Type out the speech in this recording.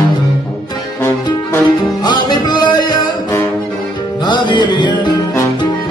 A mi playa nadie viene.